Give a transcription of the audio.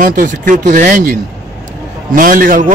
And secure to the engine. No illegal.